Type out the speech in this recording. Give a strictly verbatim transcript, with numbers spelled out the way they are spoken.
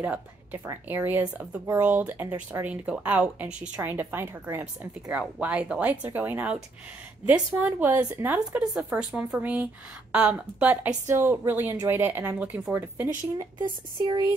Up different areas of the world, and they're starting to go out, and she's trying to find her Gramps and figure out why the lights are going out. This one was not as good as the first one for me, um, but I still really enjoyed it, and I'm looking forward to finishing this series.